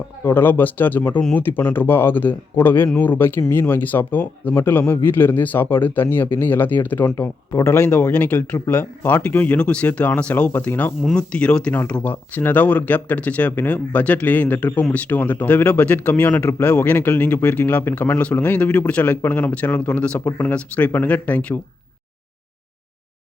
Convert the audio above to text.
டோட்டலாக bus charge மட்டும் 112 ரூபாய் ஆகுது. கூடவே 100 ரூபாய்க்கு மீன் வாங்கி சாப்பிட்டோம். அது மட்டும் இல்லாமல் வீட்டில் இருந்து சாப்பாடு, தண்ணி அப்படின்னு எல்லாத்தையும் எடுத்துகிட்டு வந்துட்டோம். டோட்டலாக இந்த ஒகேனக்கல் ட்ரிப்பில் பாட்டிக்கும் எனக்கும் சேர்த்து ஆன செலவு பார்த்தீங்கன்னா 324 ரூபாய். சின்னதாக ஒரு கேப் கிடச்சிச்சு அப்படின்னு பட்ஜெட்லேயே இந்த ட்ரிப்பை முடிச்சுட்டு வந்துட்டோம். இதை விட பட்ஜெட் கம்மியான ட்ரிப்பில் ஒகேனக்கல் நீங்கள் போயிருக்கீங்களா அப்படின்னு கமெண்ட்ல சொல்லுங்கள். இந்த வீடியோ பிடிச்சா லைக் பண்ணுங்கள். நம்ம சேனலுக்கு தொடர்ந்து சப்போர்ட் பண்ணுங்கள், சப்ஸ்கிரைப் பண்ணுங்கள். Thank you.